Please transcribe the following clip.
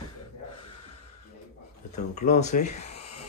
Este es un closet.